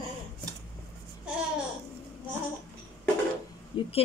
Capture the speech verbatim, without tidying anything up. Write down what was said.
You can.